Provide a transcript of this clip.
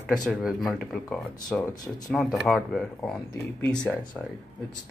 Tested with multiple cards, so it's not the hardware on the PCI side, it's